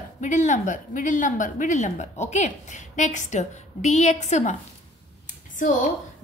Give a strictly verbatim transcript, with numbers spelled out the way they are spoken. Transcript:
Middle number, middle number, middle number. Okay, next dx మా. So.